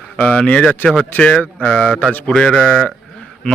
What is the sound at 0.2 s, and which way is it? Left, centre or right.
Speech, left.